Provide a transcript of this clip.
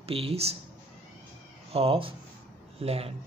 Piece of land.